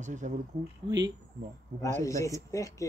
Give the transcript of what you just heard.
Pensez que ça vaut le coup? Oui. Bon, vous pensez que J'espère que.